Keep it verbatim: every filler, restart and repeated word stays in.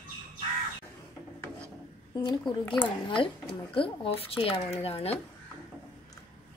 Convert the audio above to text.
ഇങ്ങനെ കുറുകി വന്നാൽ നമുക്ക് ഓഫ് ചെയ്യാവുന്നതാണ്.